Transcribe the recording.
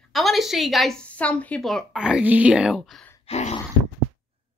I want to show you guys some people argue.